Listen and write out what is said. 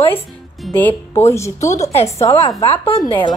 Depois de tudo, é só lavar a panela.